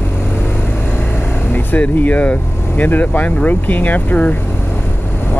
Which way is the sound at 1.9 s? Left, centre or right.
Left.